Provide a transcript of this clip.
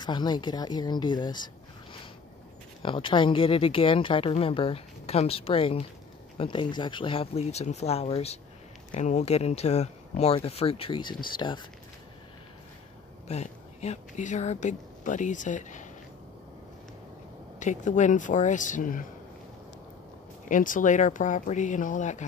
Finally get out here and do this. I'll try and get it again. Try to remember, come spring, when things actually have leaves and flowers, and we'll get into more of the fruit trees and stuff. But yep, these are our big buddies that take the wind for us and insulate our property and all that kind.